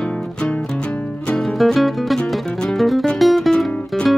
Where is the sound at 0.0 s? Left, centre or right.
Centre.